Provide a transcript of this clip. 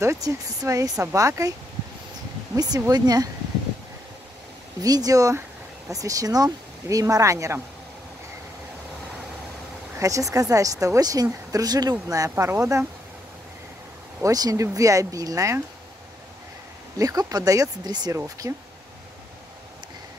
Дотти со своей собакой. Мы сегодня видео посвящено веймаранерам. Хочу сказать, что очень дружелюбная порода, очень любвеобильная, легко поддается дрессировке.